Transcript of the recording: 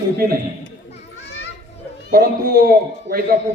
सोपी नाही, परंतु वैजापूर.